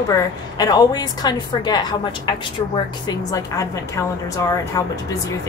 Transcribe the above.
And always kind of forget how much extra work things like advent calendars are and how much busier